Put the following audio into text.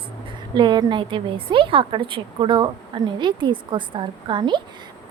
లేయర్ని అయితే వేసి అక్కడ చెక్కుడు అనేది తీసుకొస్తారు. కానీ.